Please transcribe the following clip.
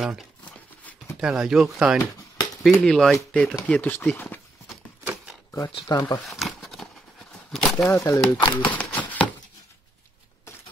Täällä on jotain pelilaitteita tietysti. Katsotaanpa, mitä täältä löytyy.